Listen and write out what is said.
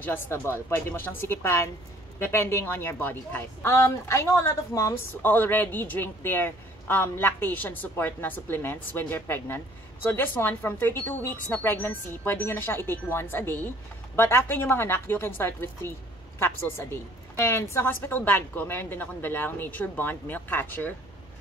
Adjustable. Pwede mo siyang sikipan depending on your body type. I know a lot of moms already drink their lactation support na supplements when they're pregnant. So this one, from 32 weeks na pregnancy, pwede nyo na siyang i-take once a day. But after nyo manganak, you can start with 3 capsules a day. And sa hospital bag ko, meron din akong dalang Nature Bond Milk Catcher.